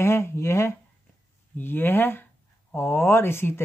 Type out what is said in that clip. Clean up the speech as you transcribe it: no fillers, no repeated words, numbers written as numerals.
है, ये है, ये है और इसी।